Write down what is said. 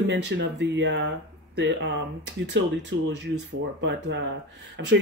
Mention of the utility tool is used for, but I'm sure.